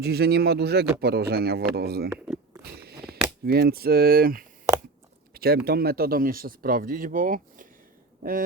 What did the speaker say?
Że nie ma dużego porażenia warrozy. Więc chciałem tą metodą jeszcze sprawdzić, bo